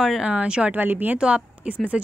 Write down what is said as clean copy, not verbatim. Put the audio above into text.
और शॉर्ट वाली भी हैं, तो आप इसमें से।